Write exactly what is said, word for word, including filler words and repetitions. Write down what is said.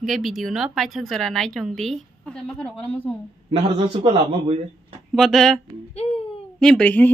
Hingke video no paithak jora nai tongdi. Naharjak suka lama boye. Bode. Ni bri.